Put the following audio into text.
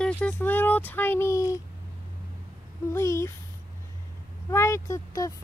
There's this little tiny leaf right at the